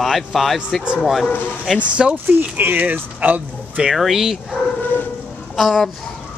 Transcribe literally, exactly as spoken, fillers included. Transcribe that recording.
Five five six one. And Sophie is a very um,